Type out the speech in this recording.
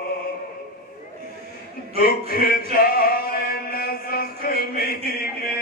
दुख जाए न जख्मी।